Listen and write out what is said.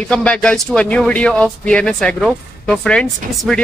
Welcome back guys to a new video of PNS Agro. तो friends, इस video